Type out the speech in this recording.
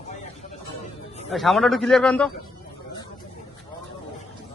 সামনটা একটু ক্লিয়ার করেন তো।